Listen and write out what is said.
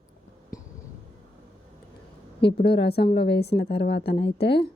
ఇప్పుడు రసంలో వేసిన తర్వాతనైతే.